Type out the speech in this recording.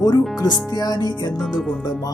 ഒരു ക്രിസ്ത്യാനി എന്നതുകൊണ്ട്.